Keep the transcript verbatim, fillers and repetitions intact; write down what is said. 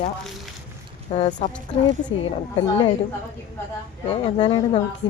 Subscribe ചെയ്യണം എല്ലാവരും, എന്നാലാണ് നമുക്ക്.